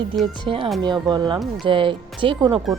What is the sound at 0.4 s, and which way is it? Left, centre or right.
A woman's voice, right.